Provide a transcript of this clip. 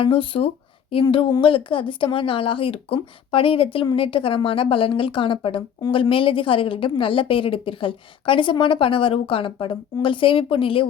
தனுசு, இன்று உங்களுக்கு அதிர்ஷ்டமான நாளாக இருக்கும். பணியிடத்தில் முன்னேற்றகரமான பலன்கள் காணப்படும். உங்கள் மேலதிகாரிகளிடம் நல்ல பெயர் எடுப்பீர்கள். கணிசமான பணவரவு காணப்படும். உங்கள் சேமிப்பு நிலை.